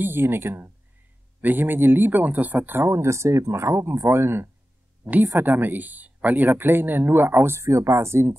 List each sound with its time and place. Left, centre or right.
0.0 s speech: right
5.4 s speech: right
7.4 s speech: right